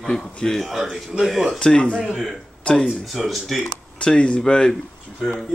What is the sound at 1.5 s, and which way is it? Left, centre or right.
Speech, centre.